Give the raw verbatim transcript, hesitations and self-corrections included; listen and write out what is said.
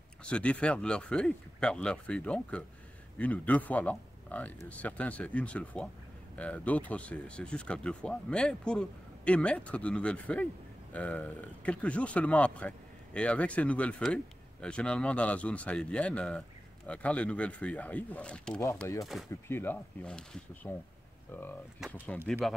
Se défaire de leurs feuilles, qui perdent leurs feuilles donc, une ou deux fois l'an. Hein, certains c'est une seule fois, euh, d'autres c'est jusqu'à deux fois, mais pour émettre de nouvelles feuilles euh, quelques jours seulement après. Et avec ces nouvelles feuilles, euh, généralement dans la zone sahélienne, euh, quand les nouvelles feuilles arrivent, on peut voir d'ailleurs quelques pieds là qui, ont, qui se sont, euh, qui se sont débarrassés.